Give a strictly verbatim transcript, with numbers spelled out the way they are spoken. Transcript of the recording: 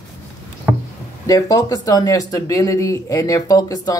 They're focused on their stability and they're focused on